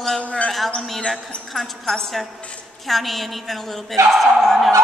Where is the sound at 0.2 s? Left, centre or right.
Left.